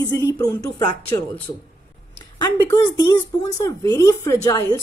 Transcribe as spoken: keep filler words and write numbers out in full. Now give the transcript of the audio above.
Easily prone to fracture also. And because these bones are very fragile,